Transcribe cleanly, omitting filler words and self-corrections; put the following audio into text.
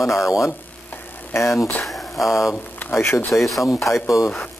R1, and I should say some type of